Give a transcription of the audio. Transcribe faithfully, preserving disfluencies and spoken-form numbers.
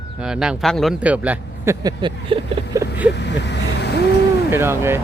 เออนั่งฟังล้นเติบเลย พี่น้องเลย